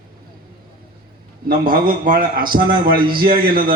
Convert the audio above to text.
ನಮ್ಮ ಭಾಗಕ್ಕೆ ಭಾಳ ಆಸಾನಾಗಿ, ಭಾಳ ಈಸಿಯಾಗಿ ಏನದ.